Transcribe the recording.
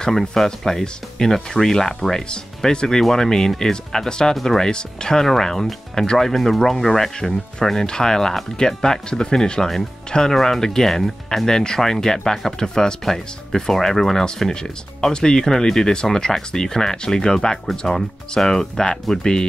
come in first place in a 3-lap race. Basically what I mean is at the start of the race, turn around and drive in the wrong direction for an entire lap, get back to the finish line, turn around again, and then try and get back up to first place before everyone else finishes. Obviously you can only do this on the tracks that you can actually go backwards on, so that would be